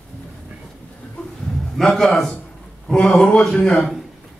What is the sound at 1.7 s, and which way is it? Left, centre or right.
A man's voice, centre.